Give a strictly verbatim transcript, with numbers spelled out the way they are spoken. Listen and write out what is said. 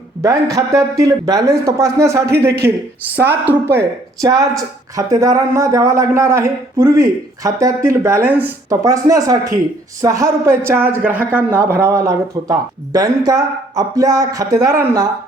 Bank खात्यातील balance तपासण्यासाठी देखील सात रुपये चार्ज खातेदारांना द्यावा लागणार आहे. पूर्वी खात्यातील बॅलन्स तपासण्यासाठी सहा रुपये चार्ज ग्राहकांना भरावा लागत होता. बँका आपल्या खातेदारांना.